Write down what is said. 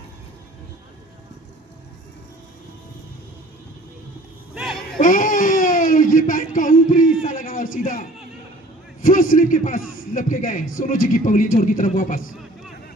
ओ, ये बैट का ऊपरी हिस्सा लगा और सीधा फर्स्ट स्लिप के पास लपके गए सोनू जी की पवेलियन छोर की तरफ वापस।